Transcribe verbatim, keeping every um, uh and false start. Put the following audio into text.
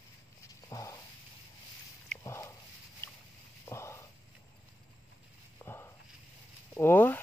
โอ้ย